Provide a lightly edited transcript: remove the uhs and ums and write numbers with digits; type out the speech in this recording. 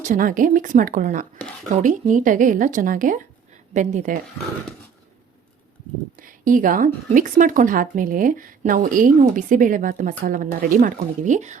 ಚೆನ್ನಾಗಿ ಮಿಕ್ಸ್ ಮಾಡ್ಕೊಳ್ಳೋಣ. ನೋಡಿ, ನೀಟಾಗಿ ಎಲ್ಲ ಚೆನ್ನಾಗಿ ಬೆಂದಿದೆ. ಈಗ ಮಿಕ್ಸ್ ಮಾಡ್ಕೊಂಡು ಆದಮೇಲೆ ನಾವು ಏನು ಬಿಸಿಬೇಳೆಭಾತ್ ಮಸಾಲವನ್ನು ರೆಡಿ ಮಾಡ್ಕೊಂಡಿದ್ದೀವಿ.